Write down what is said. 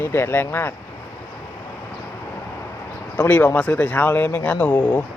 นี่แดดแรงมาก ต้องรีบออกมาซื้อแต่เช้าเลยไม่งั้นโอ้โห